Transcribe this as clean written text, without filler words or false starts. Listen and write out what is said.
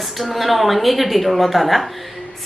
Just ഒന്നിങ്ങനെ ഉണങ്ങി കിട്ടിയിട്ടുള്ള തല.